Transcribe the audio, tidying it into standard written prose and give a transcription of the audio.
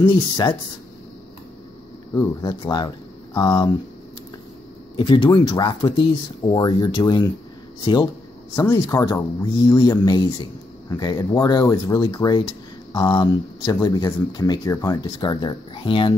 In these sets, ooh, that's loud. If you're doing draft with these or you're doing sealed, some of these cards are really amazing. Okay, Edwardo is really great, simply because it can make your opponent discard their hand.